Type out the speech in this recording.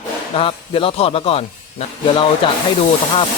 นะครับ เดี๋ยวเราถอดมาก่อนนะเดี๋ยวเราจะให้ดูสภาพ